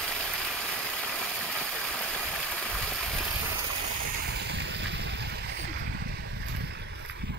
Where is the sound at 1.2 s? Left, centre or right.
Centre.